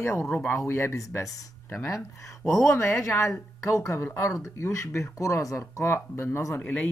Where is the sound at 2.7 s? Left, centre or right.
Left.